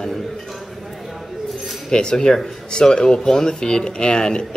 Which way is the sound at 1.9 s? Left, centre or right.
Centre.